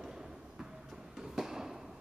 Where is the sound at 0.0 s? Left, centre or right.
Centre.